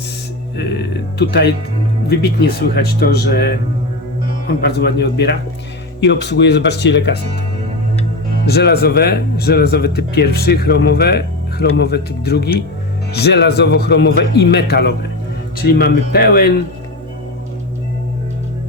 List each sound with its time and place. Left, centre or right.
0.5 s speech: left
4.6 s speech: left
8.4 s speech: left